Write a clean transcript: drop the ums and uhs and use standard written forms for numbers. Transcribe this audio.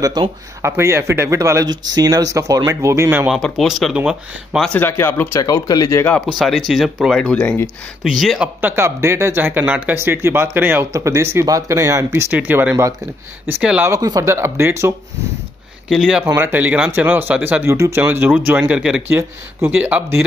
रहता हूँ। आपका ये एफिडेविट वाला जो सीन है इसका फॉर्मेट वो भी मैं वहाँ पर पोस्ट कर दूंगा, वहाँ से जाके आप लोग चेकआउट कर लीजिएगा, आपको सारी चीज़ें प्रोवाइड हो जाएंगी। तो ये अब तक का अपडेट है, चाहे कर्नाटका स्टेट की बात करें या उत्तर प्रदेश की बात करें या MP state के बारे में बात करें। इसके अलावा कोई फर्दर अपडेट्स हो के लिए आप हमारा टेलीग्राम चैनल और साथ ही साथ यूट्यूब चैनल जरूर ज्वाइन करके रखिए, क्योंकि अब धीरे